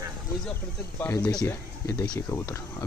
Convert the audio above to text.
ये देखिए, ये देखिए कबूतर।